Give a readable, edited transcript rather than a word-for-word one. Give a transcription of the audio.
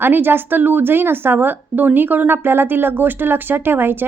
आणि जास्त लूजही नसावं. दोन्हीकडून आपल्याला ती गोष्ट लक्षात ठेवायची.